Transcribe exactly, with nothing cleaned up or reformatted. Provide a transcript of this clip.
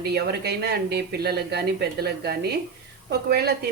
ఎవరికైనా అండి, పిల్లలకు కానీ పెద్దలకు కానీ ఒకవేళ.